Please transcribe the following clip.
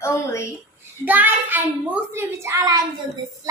Only. Guys, and mostly which I like is this.